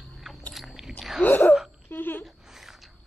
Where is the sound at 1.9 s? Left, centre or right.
Left.